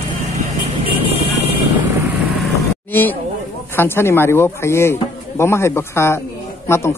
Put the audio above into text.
Ni thansani mari o phaiwi boma hai bwkha ma tong.